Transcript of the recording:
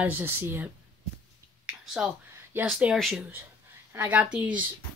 Just see it. So, yes, they are shoes. And I got these.